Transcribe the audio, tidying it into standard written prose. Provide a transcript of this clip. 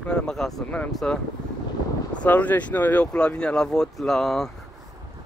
Mergem acasă, mergem să ajungem și noi, eu cu Lavinia, la vot la.